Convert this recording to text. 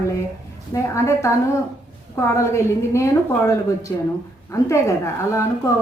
అంటే తను కోడలుగా వెళ్ళింది, నేను కోడలుగా వచ్చాను, అంతే కదా. అలా అనుకోవాలి.